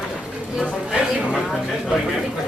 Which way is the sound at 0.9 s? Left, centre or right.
Centre.